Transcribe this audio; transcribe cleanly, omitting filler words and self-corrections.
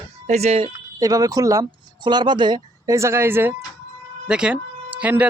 এই যে এইভাবে খুললাম, খোলার বাদে এই জায়গায় এই যে দেখেন হ্যান্ডেল।